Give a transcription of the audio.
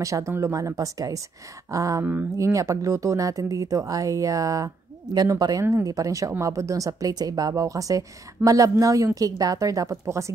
Masyadong lumalampas, guys. Yun nga, pagluto natin dito ay ganun pa rin, hindi pa rin siya umabot doon sa plate sa ibabaw kasi malabnaw yung cake batter. Dapat po kasi.